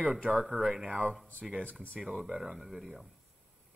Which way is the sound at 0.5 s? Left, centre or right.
Left.